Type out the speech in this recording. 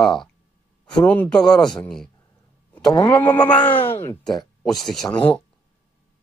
フロントガラスにドバババババーンって落ちてきたの。